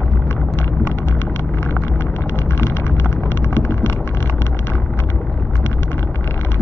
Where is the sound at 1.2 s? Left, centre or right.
Left.